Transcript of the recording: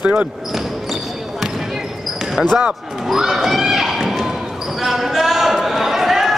Steven. Hands up.